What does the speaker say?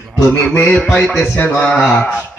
তুমি মেয়ে পাইতেছে না।